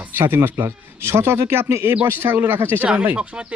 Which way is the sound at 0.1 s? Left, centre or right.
Right.